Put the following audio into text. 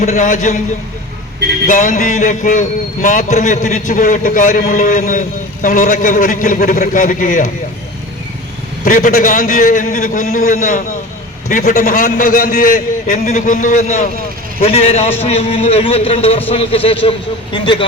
നമ്മുടെ രാജ്യം ഗാന്ധിയിലേക്ക് മാത്രമേ തിരിച്ചു പോയിട്ട് കാര്യമുള്ളൂ എന്ന് നമ്മൾ ഉറക്കെ ഒരിക്കൽ കൂടി പ്രഖ്യാപിക്കുകയാണ്. പ്രിയപ്പെട്ട ഗാന്ധിയെ എന്തിനു കൊന്നു എന്ന, പ്രിയപ്പെട്ട മഹാത്മാഗാന്ധിയെ എന്തിനു കൊന്നു എന്ന വലിയ രാഷ്ട്രീയം ഇന്ന് 72 വർഷങ്ങൾക്ക് ശേഷം ഇന്ത്യ.